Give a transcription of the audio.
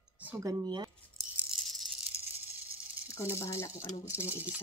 So, ganyan. Ikaw na bahala kung anong gusto mong i-design.